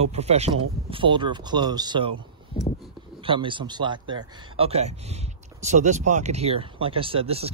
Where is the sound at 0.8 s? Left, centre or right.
Centre.